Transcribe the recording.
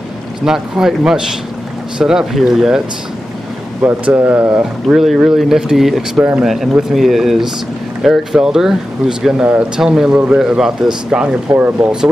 It's not quite much set up here yet, but really, really nifty experiment. And with me is Eric Felder, who's gonna tell me a little bit about this Goniopora bowl. So